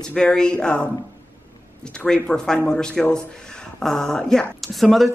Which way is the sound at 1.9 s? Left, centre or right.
Centre.